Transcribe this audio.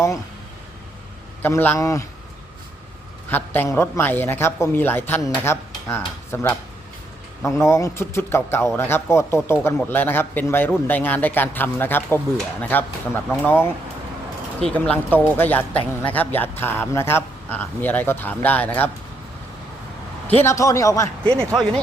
อง กำลัง หัดแต่งรถใหม่นะครับ ก็มีหลายท่านนะครับ สำหรับ น้องๆชุดเก่าๆนะครับ ก็โตๆกันหมดแล้วนะครับ เป็นวัยรุ่นได้งานได้การทำนะครับ ก็เบื่อนะครับสำหรับน้องๆ ที่กำลังโตก็อยากแต่งนะครับ อยากถามนะครับมีอะไรก็ถามได้นะครับ ทีนเอาท่อนี้ออกมาทีนี่ท่ออยู่นี่